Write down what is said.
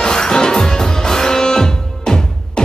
(no speech)